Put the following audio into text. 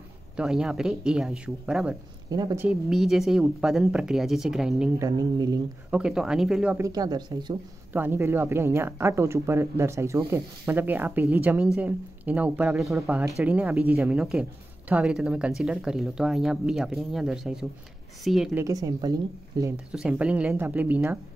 તો અહીંયા આપણે એ આવીશું, બરાબર? એના પછી બી જે છે એ ઉત્પાદન પ્રક્રિયા જે છે, grinding, turning, milling, okay. તો આની વેલ્યુ આપણે ક્યાં દર્શાવીશું? તો આની વેલ્યુ આપણે અહીંયા આ ટોચ ઉપર દર્શાવીશું, ઓકે. મતલબ કે આ પહેલી જમીન છે, એના ઉપર આપણે થોડો પહાડ ચડીને આ બીજી જમીન, ઓકે. તો આવી રીતે તમે કન્સિડર કરી લો. તો આ અહીંયા બી આપણે અહીંયા દર્શાવીશું. સી એટલે કે સેમ્પલિંગ લેન્થ. તો સેમ્પલિંગ લેન્થ આપણે બીના.